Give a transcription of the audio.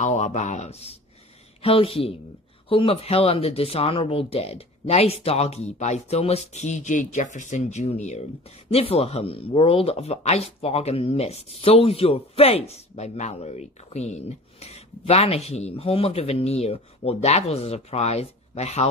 Al Abbas. Helheim, home of hell and the dishonorable dead. Nice Doggy by Thomas T.J. Jefferson Jr. Niflheim, world of ice, fog, and mist. So's Your Face by Mallory Queen. Vanaheim, home of the Vanir. Well, that was a surprise by Hal.